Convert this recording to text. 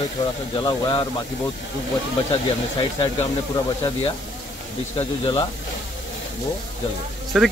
थोड़ा सा जला हुआ है और बाकी बहुत बचा दिया हमने, साइड साइड का हमने पूरा बचा दिया, बीच का जो जला वो जल गया। सर।